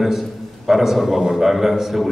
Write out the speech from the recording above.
Para salvaguardar la seguridad.